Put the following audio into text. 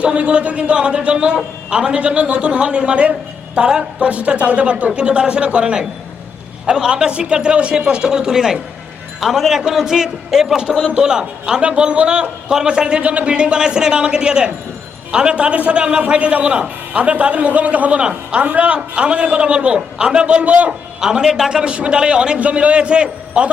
জমিগুলোতে কিন্তু আমাদের জন্য নতুন হল নির্মাণের তারা প্রচেষ্টা চালাতে পারতো, কিন্তু তারা সেটা করে নাই। এবং আমরা শিক্ষার্থীরাও সেই প্রশ্নগুলো তুলি নাই। আমাদের এখন উচিত এই প্রশ্নগুলো তোলা। আমরা বলবো না কর্মচারীদের জন্য বিল্ডিং বানাইছেন, এটা আমাকে দিয়ে দেন। আমরা তাদের সাথে আমরা ফাইটে যাব না, আমরা তাদের মুখোমুখি হব না। আমরা আমাদের কথা বলবো। আমরা বলবো আমাদের ঢাকা বিশ্ববিদ্যালয়ে অনেক জমি রয়েছে।